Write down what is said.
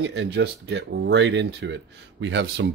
And just get right into it. We have some